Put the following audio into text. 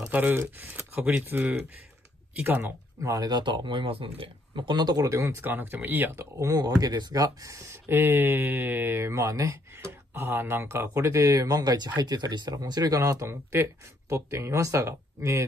当たる確率以下の、まああれだとは思いますので、まあ、こんなところで運使わなくてもいいやと思うわけですが、まあね、なんかこれで万が一入ってたりしたら面白いかなと思って撮ってみましたが、